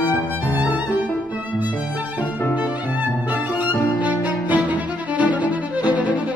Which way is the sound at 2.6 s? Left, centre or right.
Right.